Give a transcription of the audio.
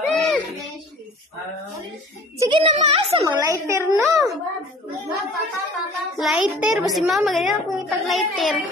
Sige na, maasa mang lighter, no? Lighter, basi mama, ganyan akong itag lighter.